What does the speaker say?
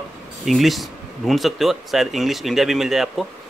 English ढूंढ सकते हो, शायद इंग्लिश इंडिया भी मिल जाए आपको।